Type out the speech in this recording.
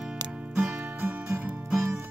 (no speech)